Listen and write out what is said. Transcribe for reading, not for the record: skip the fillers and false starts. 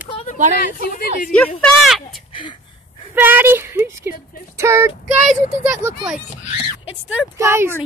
Why don't you see what they do to You're you? fat! Fatty! Turd. Guys, what does that look like? It's their property.